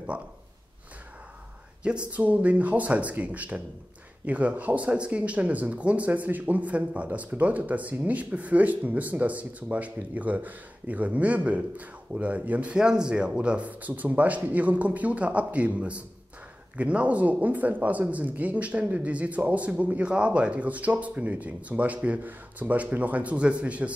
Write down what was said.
Jetzt zu den Haushaltsgegenständen. Ihre Haushaltsgegenstände sind grundsätzlich unpfändbar. Das bedeutet, dass Sie nicht befürchten müssen, dass Sie zum Beispiel Ihre Möbel oder Ihren Fernseher oder zum Beispiel Ihren Computer abgeben müssen. Genauso unpfändbar sind Gegenstände, die Sie zur Ausübung Ihrer Arbeit, Ihres Jobs benötigen. Zum Beispiel noch ein zusätzliches